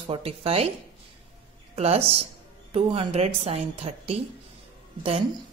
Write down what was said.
45 plus 200 sine 30, then.